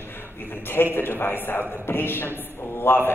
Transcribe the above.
You can take the device out. The patients love it.